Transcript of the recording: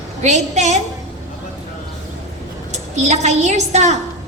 Grade 10? Pila ka years da?